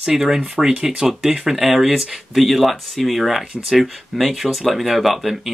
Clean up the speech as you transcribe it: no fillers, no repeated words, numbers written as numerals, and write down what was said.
Either in free kicks or different areas that you'd like to see me reacting to, make sure to let me know about them.